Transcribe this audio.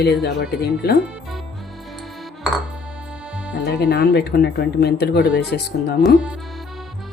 లేదు కాబట్టి దీంట్లో. అలాగే నానబెట్టుకున్నటువంటి మెంతులు కూడా వేసేసుకుందాము.